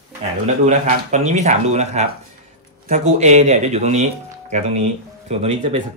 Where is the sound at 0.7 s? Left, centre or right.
Right.